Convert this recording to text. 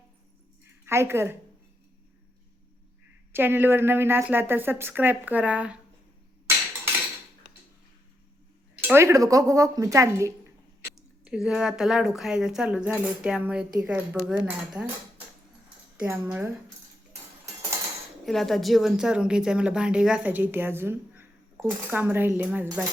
हाय कर. चॅनलवर नवीन असला तर सबस्क्राईब करा. हो, इकडे बघ, हो, हो, मी चालली. तिचं आता लाडू खायला चालू झाले, त्यामुळे ती काय बघ नाही आता. त्यामुळं तिला आता जेवण चारून घ्यायचं आहे. मला भांडे घासायचे इथे, अजून खूप काम राहिले माझं बाकी.